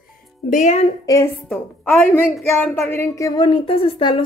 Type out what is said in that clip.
Vean esto. Ay, me encanta. Miren qué bonitos están los